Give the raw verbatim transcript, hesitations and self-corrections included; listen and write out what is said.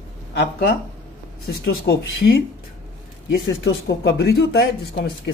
आपका cystoscope sheath, ये cystoscope का ब्रिज होता है जिसको हम इसके।